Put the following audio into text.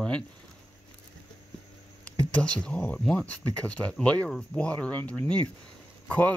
Right? It does it all at once because that layer of water underneath causes